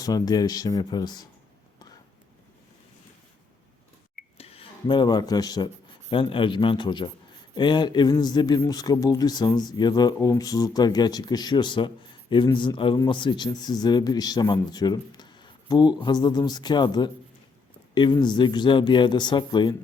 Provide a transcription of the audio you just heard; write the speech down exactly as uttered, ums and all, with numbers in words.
Sonra diğer işlemi yaparız. Merhaba arkadaşlar, ben Ercüment Hoca. Eğer evinizde bir muska bulduysanız ya da olumsuzluklar gerçekleşiyorsa evinizin arınması için sizlere bir işlem anlatıyorum. Bu hazırladığımız kağıdı evinizde güzel bir yerde saklayın.